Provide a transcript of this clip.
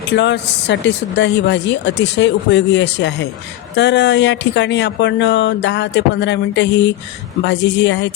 लॉससाठी सुद्धा ही भाजी अतिशय उपयोगी अशी आहे. तर या ठिकाणी आपण 10 ते 15 मिनटं ही भाजी जी आहे.